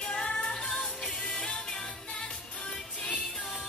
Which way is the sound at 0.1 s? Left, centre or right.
Left.